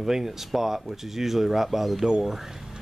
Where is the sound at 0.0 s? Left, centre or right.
Centre.